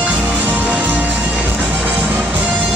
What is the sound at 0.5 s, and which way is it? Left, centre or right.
Music, right.